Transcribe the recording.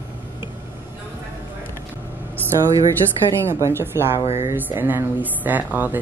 So we were just cutting a bunch of flowers and then we set all the